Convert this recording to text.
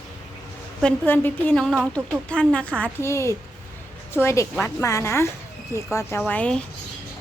เพื่อนๆพี่ๆน้องๆทุก ๆ ท่านนะคะที่ ช่วยเด็กวัดมานะพี่ก็จะไว้